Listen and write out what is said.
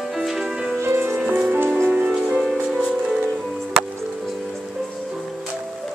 (no speech)